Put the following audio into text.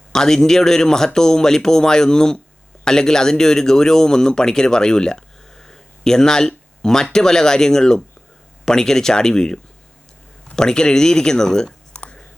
അത് ഇന്ത്യയുടെ ഒരു മഹത്വവും വലിപ്പവുമായൊന്നും അല്ലെങ്കിൽ അതിന്റെ ഒരു ഗൗരവവുമൊന്നും പണിക്കർ പറയൂല. എന്നാൽ മറ്റ് പല കാര്യങ്ങളിലും പണിക്കർ ചാടി വീഴും. പണിക്കർ എഴുതിയിരിക്കുന്നത്,